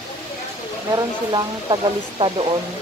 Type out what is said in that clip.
Meron silang tagalista doon.